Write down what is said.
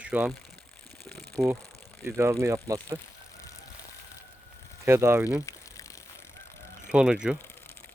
Şu an bu idrarını yapması tedavinin sonucu.